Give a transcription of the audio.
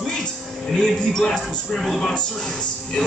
Sweet! An EMP blast will scramble the bot's circuits. It'll